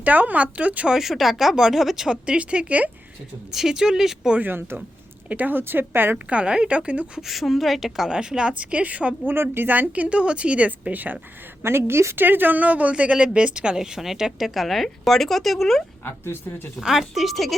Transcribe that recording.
এটাও মাত্র 600 টাকা। বডি হবে 36 থেকে 46 পর্যন্ত। এটা হচ্ছে প্যারট কালার, এটাও কিন্তু খুব সুন্দর একটা কালার। আসলে আজকের সবগুলো ডিজাইন কিন্তু হচ্ছে ঈদ স্পেশাল, মানে গিফটের জন্য বলতে গেলে বেস্ট কালেকশন। এটা একটা কালার। বডি কত এগুলোর? 38 থেকে 46। 38 থেকে।